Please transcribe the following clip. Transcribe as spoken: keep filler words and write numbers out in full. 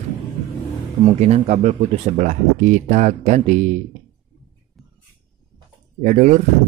Kemungkinan kabel putus sebelah, kita ganti. Ya dulur.